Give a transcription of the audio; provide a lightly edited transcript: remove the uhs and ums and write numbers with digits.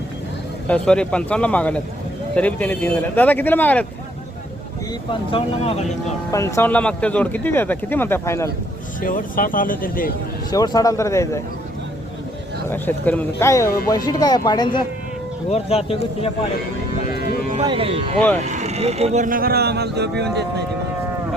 Sorry, 55ला मागाल्यात, तरी बी त्यांनी देऊन झाले. दादा, कितीला मागाल्यात? ही 55ला मागायला. 55ला मागते जोड. किती द्यायचा, किती म्हणताय फायनल? शेवट 60 आलं तरी द्यायचं. शेवट 60 आलं तर द्यायचं आहे. बघा, शेतकरी म्हणजे काय वैशिष्ट्य काय आहे पाड्यांचं? वर जाते की तुझ्या पाड्यात युट्यूब आहे काही? होय. युट्यूबवर नका राव, आम्हाला झोप येऊन देत नाही ते.